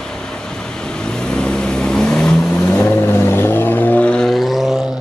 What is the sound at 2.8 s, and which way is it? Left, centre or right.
Vehicle, left.